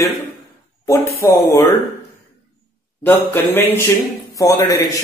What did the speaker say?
Put forward the convention for the direction.